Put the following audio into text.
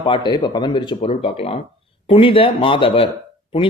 பாட்டு. இப்ப பதம் பிரிச்சு பொருள் பார்க்கலாம். புனித மாதவர். புனித.